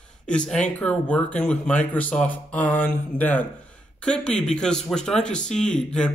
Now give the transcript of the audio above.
Is Anker working with Microsoft on that? Could be, because we're starting to see that.